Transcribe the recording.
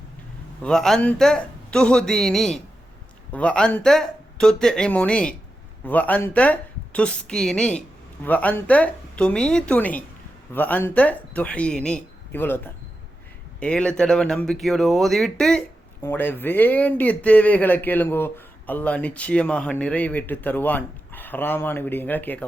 வ அந்த துஹுதீனி வ அந்த துத்இமுனி வ அந்த துஸ்கீனி வ அந்த துமீதுனி வ அந்த துஹீனி. இவ்வளோ தான். 7 தடவை நம்பிக்கையோடு ஓதிவிட்டு உங்களோட வேண்டிய தேவைகளை கேளுங்கோ, அல்லாஹ் நிச்சயமாக நிறைவேற்றி தருவான். ஹராமான விடயங்களை கேட்க.